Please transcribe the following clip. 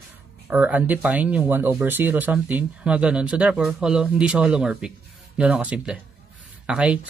Or undefined, yung 1 over 0 something, mga ganun. So therefore, hindi siya holomorphic. Ganun kasimple. Okay?